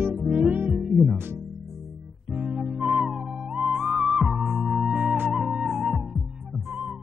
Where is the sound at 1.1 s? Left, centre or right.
Right.